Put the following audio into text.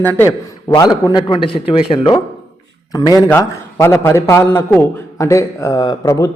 ఏంటంటే వాళ్ళకు ఉన్నటువంటి సిచ్యువేషన్లో మెయిన్గా వాళ్ళ పరిపాలనకు అంటే ప్రభుత్వ.